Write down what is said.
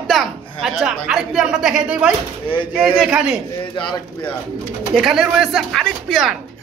একদম। আচ্ছা, আরেক পেয়ার আমরা দেখাই দেই ভাই। এই যে এখানে, এই যে আরেক পেয়ার, এখানে রয়েছে আরেক পেয়ার।